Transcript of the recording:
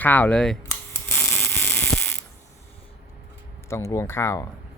ข้าวเลย ต้องรวงข้าว